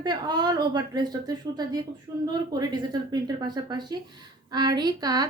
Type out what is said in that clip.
All over ড্রেসটাতে সুতা দিয়ে খুব সুন্দর করে ডিজিটাল প্রিন্টের পাশাপাশি আড়ি কাজ।